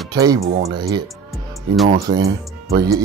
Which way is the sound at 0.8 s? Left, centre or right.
Centre.